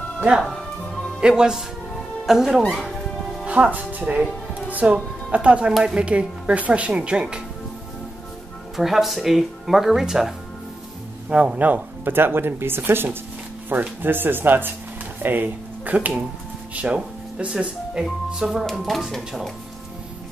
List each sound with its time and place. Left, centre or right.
0.4 s speech: centre
1.2 s speech: centre
3.4 s speech: right
4.6 s music: right
5.3 s speech: right
5.7 s speech: centre
5.9 s speech: right
8.7 s speech: centre
11.2 s speech: right
11.5 s speech: right
17.5 s speech: centre
19.1 s speech: centre